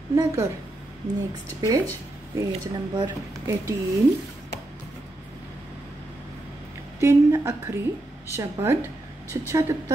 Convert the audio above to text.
Nagar. Next page, page number 18۔ تن اکھری شبد، چھچھا۔